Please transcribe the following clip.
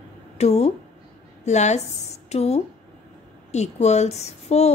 2 plus 2 equals 4.